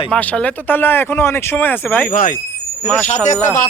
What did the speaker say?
মাশাআল্লাহ, তো তাহলে এখনো অনেক সময় আছে ভাই। জি ভাই, এর সাথে একটা মাশাআল্লাহ।